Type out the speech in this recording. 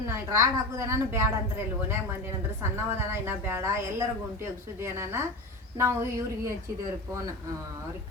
Rod ಹಾಕುದನ ಬ್ಯಾಡ ಅಂದ್ರೆ ಇಲ್ಲಿ ಓನ್ಯಾಗ ಮಂದಿ ಏನಂದ್ರೆ ಸಣ್ಣವದನ ಇನ್ನ ಬ್ಯಾಡ, ಎಲ್ಲರ ಗುಂಟಿ ಒಗ್ಸುದೇನ. ನಾವು ಇವ್ರಿಗೆ ಹಚ್ಚಿದೇವ್ರಿ ಫೋನ್ ಅವ್ರಿಗೆ.